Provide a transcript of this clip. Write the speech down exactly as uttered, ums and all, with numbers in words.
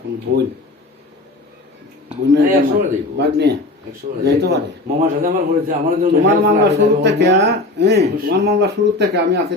বোন বোনের হ্যাঁ, একশো বার যাইবো। বাগনে একশো বার যাইতে পারে। মামার সাথে আমার বলেছে আমার জন্য তোমার মামলা শুরু থেকে, হ্যাঁ, তোমার মামলা শুরু থেকে আমি আছি।